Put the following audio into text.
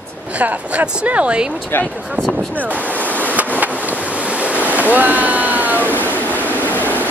Gaaf. Het gaat snel, hè? Moet je kijken, het gaat super snel. Wauw.